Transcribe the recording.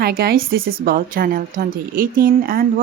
Hi guys, this is Belle Channel 2018 and